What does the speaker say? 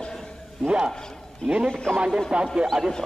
या unit commandant साहब के आदेश।